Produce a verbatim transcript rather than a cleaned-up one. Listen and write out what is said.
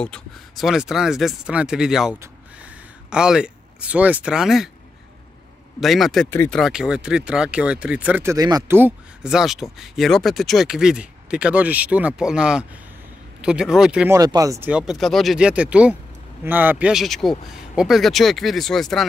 Auto. S one strane, s desne strane te vidi auto. Ali s ove strane da ima te tri trake, ove tri trake, ove tri crte, da ima tu. Zašto? Jer opet te čovjek vidi. Ti kad dođeš tu na, na tu roditelji moraju paziti. Opet kad dođe dijete tu na pješačku, opet ga čovjek vidi s ove strane.